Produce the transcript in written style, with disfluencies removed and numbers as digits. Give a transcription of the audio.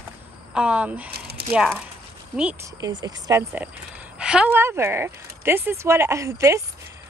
Yeah, meat is expensive. However, this is what this.